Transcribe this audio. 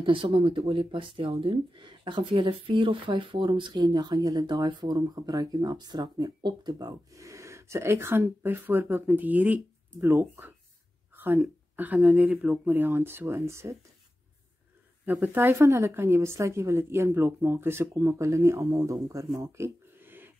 Nou sommer met 'n oliepastel doen. Ek gaan vir julle 4 of 5 vorms gee en dan gaan julle daai vorm gebruik om abstrakt mee op te bou. So ek gaan byvoorbeeld met hierdie blok ek gaan nou net die blok met die hand so insit. Nou party van hulle kan jy besluit jy wil dit een blok maak, dis hoekom ek hulle nie almal donker maak nie.